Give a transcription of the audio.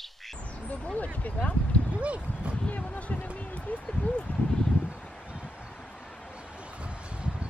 До булочки, так? Дивись. Ні, вона ще не вміє їсти булочку.